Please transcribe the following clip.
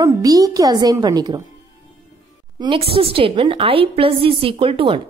பிக்கு அசைன் பண்ணிக்கிறோம். Next statement, I plus is equal to 1.